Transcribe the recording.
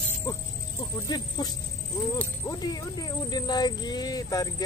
Udin, Udin, Udin, Udin lagi. Target.